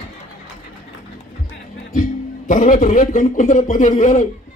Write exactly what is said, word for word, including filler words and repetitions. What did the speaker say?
తర్వాత రేటు కనుక్కున్న తర్వాత పదిహేడు వేలు.